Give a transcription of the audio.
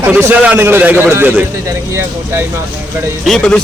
പ്രതിഷേധമാണ് നിങ്ങൾ രേഖപ്പെടുത്തിയത്. ജനകീയ കൂട്ടായ്മ ഇവിടെ ഈ.